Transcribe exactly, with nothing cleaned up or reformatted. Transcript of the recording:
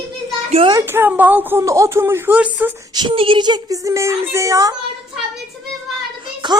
Görkem balkonda oturmuş hırsız. Şimdi girecek bizim evimize ya. Orada tabletimiz vardı. Biz.